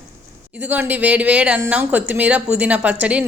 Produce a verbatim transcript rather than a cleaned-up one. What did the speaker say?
ఇదిగోండి వేడి వేడి అన్నం, కొత్తిమీర, పుదీనా పచ్చడి.